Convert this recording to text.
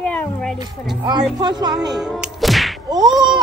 Yeah, I'm ready for that. All right, punch my hand. Oh.